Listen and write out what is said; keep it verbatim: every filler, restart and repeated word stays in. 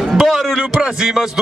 Barulho pra cima do.